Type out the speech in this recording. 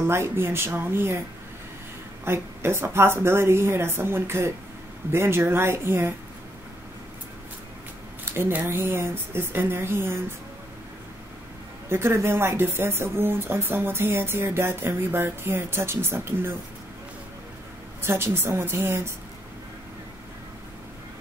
Light being shown here. Like, it's a possibility here that someone could bend your light here. In their hands. It's in their hands. There could have been like defensive wounds on someone's hands here. Death and rebirth here. Touching something new. Touching someone's hands.